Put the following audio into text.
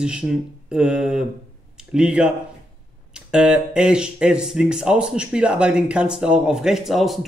Liga. Er ist Linksaußenspieler, aber den kannst du auch auf Rechtsaußen